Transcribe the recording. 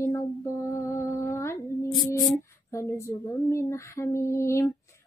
الضالين. فنزل من حميم.